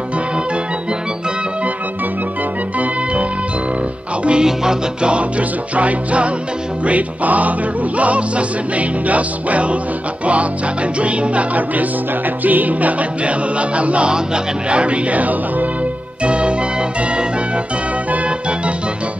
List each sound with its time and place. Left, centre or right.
4.2 s music: right
5.8 s music: right
11.0 s music: right
13.2 s music: right
14.1 s speech: right
16.3 s music: right